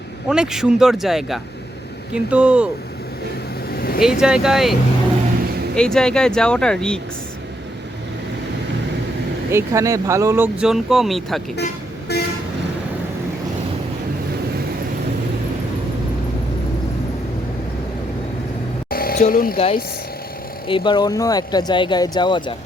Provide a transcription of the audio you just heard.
অনেক সুন্দর জায়গা, কিন্তু এই জায়গায় যাওয়াটা রিস্ক। এইখানে ভালো লোকজন কমই থাকে। চলুন গাইস, এবার অন্য একটা জায়গায় যাওয়া যাক।